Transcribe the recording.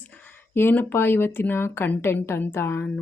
ಏನಪ್ಪ ಇವತ್ತಿನ ಕಂಟೆಂಟ್ ಅಂತ.